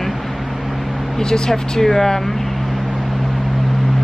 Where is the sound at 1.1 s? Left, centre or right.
Left.